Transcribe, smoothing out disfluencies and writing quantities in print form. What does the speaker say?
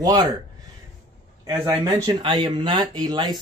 Water. As I mentioned, I am not a licensed